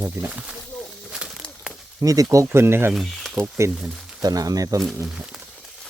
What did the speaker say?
ครับพี่น้อง มีแต่กกเพิ่นเลยครับนี่กกเป็นเพิ่นต่อหน้าแม่ป้าหมีครับ